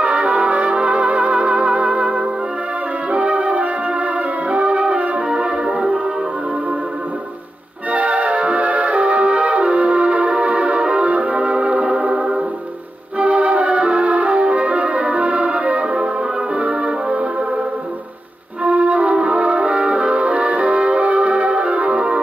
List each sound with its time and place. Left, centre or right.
0.0 s music: right
7.9 s music: right
18.6 s music: right